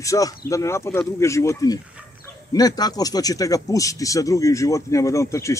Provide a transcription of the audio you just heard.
Psa da ne napada druge životinje. Ne tako što ćete ga pustiti sa drugim životinjama da on trči.